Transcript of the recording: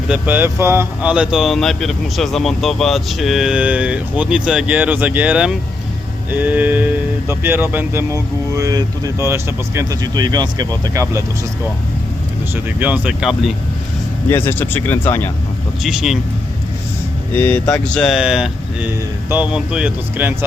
DPF-a, ale to najpierw muszę zamontować chłodnicę EGR-u z EGR-em. Dopiero będę mógł tutaj to resztę poskręcać i tutaj wiązkę, bo te kable to wszystko, jeszcze tych wiązek, kabli jest jeszcze przykręcania podciśnień. Także to montuję, tu skręcam.